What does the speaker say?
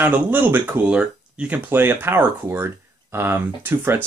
A little bit cooler, you can play a power chord 2 frets.